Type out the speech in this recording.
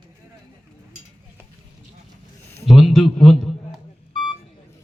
1-1.